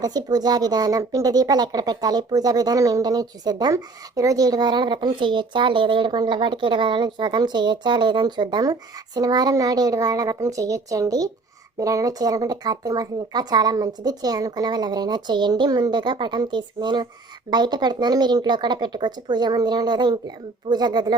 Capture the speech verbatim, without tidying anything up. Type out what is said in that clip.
దశి పూజా విధానం, పిండి దీపాలు ఎక్కడ పెట్టాలి, పూజా విధానం ఏమిటని చూసేద్దాం. ఈరోజు ఏడు వారాల వ్రతం చేయొచ్చా లేదా, ఏడు కొండల వాడికి ఏడు వారాల వ్రతం చేయొచ్చా లేదా అని చూద్దాము. శనివారం నాడు ఏడు వారాల వ్రతం చేయొచ్చండి. మీరు ఏమైనా చేయాలనుకుంటే కార్తీక మాసం ఇంకా చాలా మంచిది. చేయాలనుకున్న వాళ్ళు ఎవరైనా చేయండి. ముందుగా పటం తీసుకు నేను బయట పెడుతున్నాను, మీరు ఇంట్లో కూడా పెట్టుకోవచ్చు. పూజా మందిరం లేదా ఇంట్లో పూజా గదిలో.